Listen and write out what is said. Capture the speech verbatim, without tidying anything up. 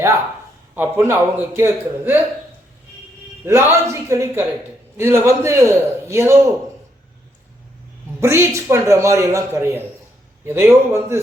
அப்படின்னு அவங்க கேட்குறது லாஜிக்கலி கரெக்ட். இதில் வந்து ஏதோ ப்ரீச் பண்ணுற மாதிரி எல்லாம் கிடையாது. எதையோ வந்து.